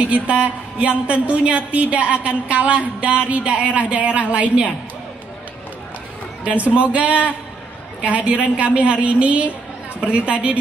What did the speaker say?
Kita yang tentunya tidak akan kalah dari daerah-daerah lainnya. Dan semoga kehadiran kami hari ini seperti tadi.